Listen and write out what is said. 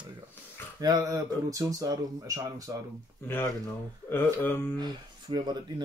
Ja, Produktionsdatum, Erscheinungsdatum. Ja, genau. Früher war das.